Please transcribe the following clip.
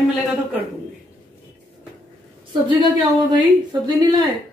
मिलेगा तो कर दूंगी। सब्जी का क्या हुआ भाई, सब्जी नहीं लाए?